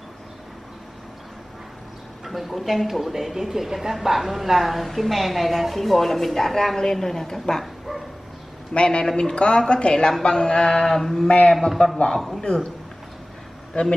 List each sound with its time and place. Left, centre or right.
2.2 s a woman's voice: centre
8.7 s speech: left
10.2 s mantra: left
10.9 s a woman's voice: centre
11.2 s speech: left
12.2 s a woman's voice: centre
13.7 s speech: left